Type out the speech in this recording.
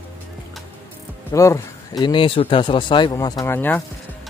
Lur, ini sudah selesai pemasangannya.